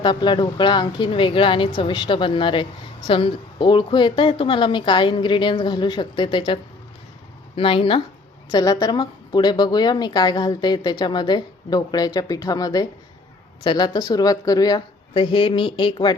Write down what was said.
आपला ढोकळा आणखीन वेगळा आणि चविष्ट बनणार आहे. ओळखू येत आहे तुम्हाला मी काय इन्ग्रेडियंट्स घालू शकते त्याच्यात? नाही ना? चला तर मग पुढे बघूया मी काय घालते त्याच्यामध्ये, ढोकळ्याच्या पिठामध्ये. चला तर सुरुवात करूया. तर हे मी एक वाटी.